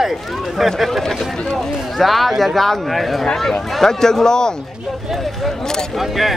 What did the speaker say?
Xa và gần. Cái chân luôn.